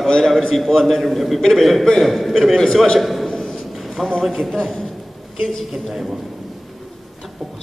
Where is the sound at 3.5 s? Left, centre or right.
Centre.